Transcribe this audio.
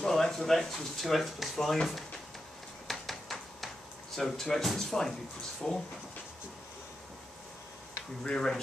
Well, f of x was 2x plus 5, so 2x plus 5 equals 4. We rearrange